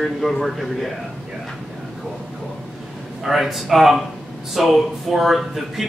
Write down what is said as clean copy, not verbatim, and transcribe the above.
And go to work every day. Yeah. Cool. All right. So for the people.